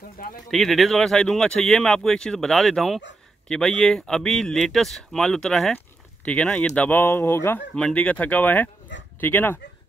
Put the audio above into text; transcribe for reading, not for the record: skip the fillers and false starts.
ठीक है, डिटेल्स वगैरह सारी दूंगा। अच्छा, ये मैं आपको एक चीज़ बता देता हूँ कि भाई ये अभी लेटेस्ट माल उतरा है, ठीक है ना। ये दबा होगा, मंडी का थका हुआ है, ठीक है ना।